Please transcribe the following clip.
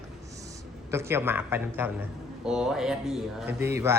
ตัวเคี่ยวหมากไปนำเจ้านะ โอ้ ไอ้แอดดี้เหรอ แอดดี้ว่า